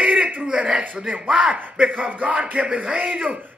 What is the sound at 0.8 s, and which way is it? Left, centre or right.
Speech, right.